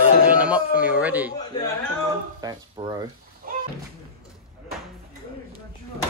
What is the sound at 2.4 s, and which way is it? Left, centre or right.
Speech, centre.